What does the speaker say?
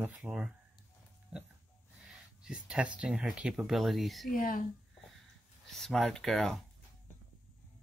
The floor. She's testing her capabilities. Yeah. Smart girl.